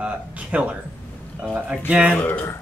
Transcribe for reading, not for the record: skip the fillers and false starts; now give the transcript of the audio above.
Killer. Again, Killer.